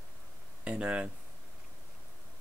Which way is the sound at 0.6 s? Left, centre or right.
Centre.